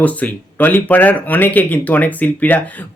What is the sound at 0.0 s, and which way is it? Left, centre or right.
Speech, left.